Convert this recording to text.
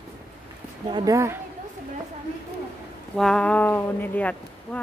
Nggak ada. Wow, ini lihat.